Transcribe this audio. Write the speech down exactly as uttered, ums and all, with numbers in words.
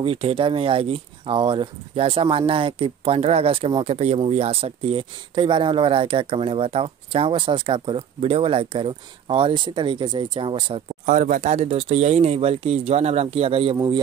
Movie theatre में आएगी और ऐसा मानना है कि पंद्रह अगस्त के मौके पर ये मूवी आ सकती है। तो इस बारे में लोग राय क्या कमेंट में बताओ। चैनल को सब्सक्राइब करो, वीडियो को लाइक करो और इसी तरीके से चैनल को सब्सक्राइब। और बता दें दोस्तों, यही नहीं बल्कि जॉन अब्राहम की अगर ये मूवी।